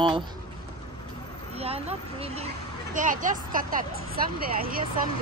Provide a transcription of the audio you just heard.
Yeah, not really. They are just scattered. Some they are here, some.